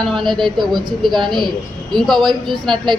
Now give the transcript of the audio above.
అనేది అయితే వచ్చింది. కానీ ఇంకోవైపు చూసినట్లయితే.